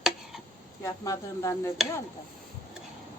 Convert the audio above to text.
Yapmadığından ne değil de.